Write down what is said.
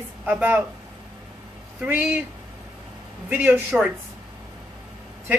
About 3 video shorts.